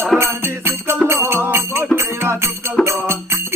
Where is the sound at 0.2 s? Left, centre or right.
Right.